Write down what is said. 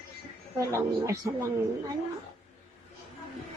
Walang masamang ano.